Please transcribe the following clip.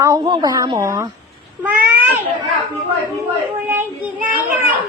เอาห้องไปหาหมอ ไม่ เลยกินได้